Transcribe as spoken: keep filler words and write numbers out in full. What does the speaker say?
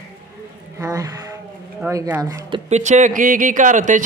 ہاں، اوہی گل۔ تے پچھے کی کی گھر تے؟